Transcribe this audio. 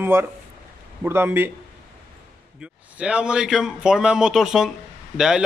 Var. Buradan bir Selamünaleyküm Formen Motorson değerli.